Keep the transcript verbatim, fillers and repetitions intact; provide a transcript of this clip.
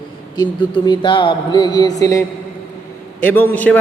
কিন্তু তুমি তা ভুলে গিয়েছিলে এবং সে।